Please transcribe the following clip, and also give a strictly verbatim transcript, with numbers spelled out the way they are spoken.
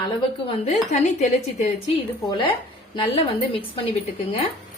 அளவுக்கு வந்து தண்ணி தெளிச்சு தெளிச்சு இது போல நல்லா வந்து மிக்ஸ் பண்ணி விட்டுக்குங்க.